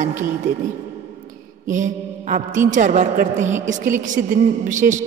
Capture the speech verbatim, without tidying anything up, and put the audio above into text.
के लिए दे दें। यह आप तीन चार बार करते हैं। इसके लिए किसी दिन विशेष।